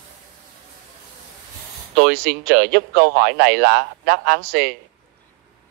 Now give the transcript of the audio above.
Tôi xin trợ giúp câu hỏi này là đáp án C.